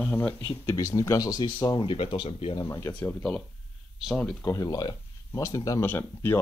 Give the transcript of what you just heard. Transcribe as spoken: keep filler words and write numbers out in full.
Vähän noin hittibiisit nykyään se on siis soundivetoisempi enemmänkin, että siellä pitää olla soundit kohillaan. Ja mä ostin tämmösen.